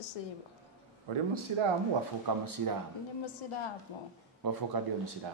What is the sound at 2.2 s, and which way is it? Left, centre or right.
Speech, right.